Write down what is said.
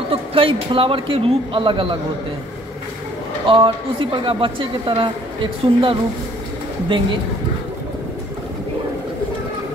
तो कई फ्लावर के रूप अलग अलग होते हैं और उसी प्रकार बच्चे के तरह एक सुंदर रूप देंगे।